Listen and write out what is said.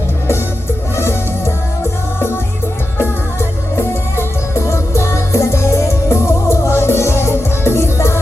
สาวน้อยเพชรบ้านแพงทำการแสดงทั่วแดนอีสาน